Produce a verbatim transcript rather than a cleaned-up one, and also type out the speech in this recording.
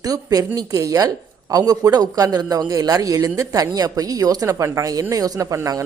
பெர்னிக்கேயால் அவங்க கூட உட்கார்ந்துருந்தவங்க எல்லாரும் எழுந்து தனியாக போய் யோசனை பண்ணுறாங்க. என்ன யோசனை பண்ணாங்க?